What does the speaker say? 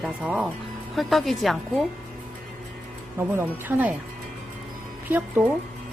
라서 헐떡이지 않고 너무너무 편해요. 피혁도.